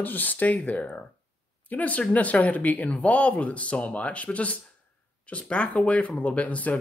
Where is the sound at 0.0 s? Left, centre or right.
Left.